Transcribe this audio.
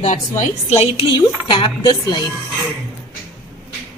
That's why slightly you tap the slide.